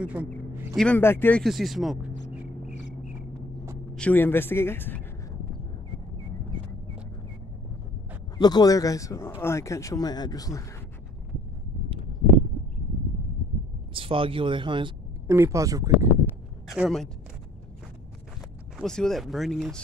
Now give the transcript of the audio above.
From even back there, you can see smoke. Should we investigate, guys? Look over there, guys. Oh, I can't show my address. It's foggy over there, huh? Let me pause real quick. Never mind. We'll see what that burning is.